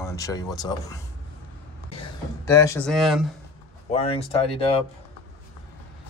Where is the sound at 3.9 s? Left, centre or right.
Centre.